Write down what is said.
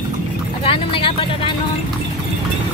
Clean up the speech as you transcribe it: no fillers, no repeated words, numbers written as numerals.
Kakanom na ka pa, kakanom.